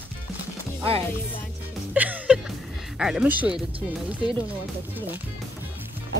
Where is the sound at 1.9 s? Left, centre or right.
Centre.